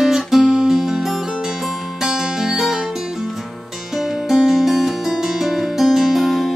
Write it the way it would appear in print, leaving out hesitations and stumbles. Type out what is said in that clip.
(no speech)